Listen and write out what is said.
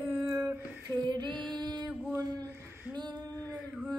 Ferikun minhum.